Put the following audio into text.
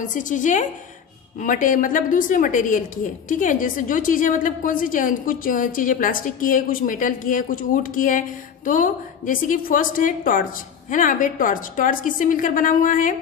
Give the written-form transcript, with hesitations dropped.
सी चीजें मतलब दूसरे मटेरियल की है, ठीक है। जैसे जो चीजें मतलब कौन सी, कुछ चीजें प्लास्टिक की है, कुछ मेटल की है, कुछ वुड की है। तो जैसे कि फर्स्ट है टॉर्च, है ना। अब ये टॉर्च किससे मिलकर बना हुआ है?